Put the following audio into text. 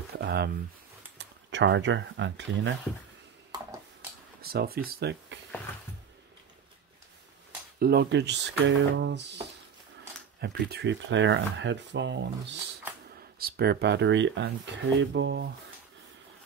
Charger and cleaner, selfie stick, luggage scales, MP3 player and headphones, spare battery and cable.